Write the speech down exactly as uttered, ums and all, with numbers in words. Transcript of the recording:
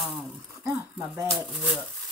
Um, uh, my bag whipped.